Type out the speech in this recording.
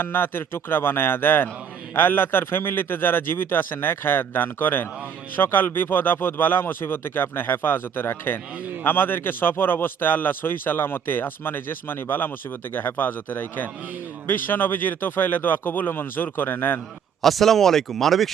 জান্নাতের টুকরা বানায়া দেন। আল্লাহ তার ফ্যামিলিতে যারা জীবিত আছে নেক হায়াত দান করেন। সকাল বিপদ আপদ বালা মুসিবত থেকে আপনি হেফাজতে রাখেন। আমাদেরকে সফর অবস্থায় আল্লাহ সহি সালামতে আসমানি জিসমানি বালা মুসিবত থেকে হেফাজতে রাখেন। বিশ্ব নবীজির তোফাইলে দোয়া কবুল ও মঞ্জুর করে নেন। আসসালামু আলাইকুম। মানবিক।